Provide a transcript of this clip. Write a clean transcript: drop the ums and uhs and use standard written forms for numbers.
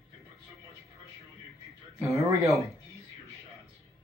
Here we go.